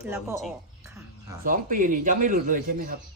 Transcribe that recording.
แล้วก็ออกค่ะ ค่ะ 2 ปีนี่ยังไม่หลุดเลยใช่ไหมครับ